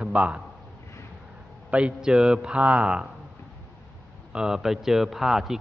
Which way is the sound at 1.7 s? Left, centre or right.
Centre.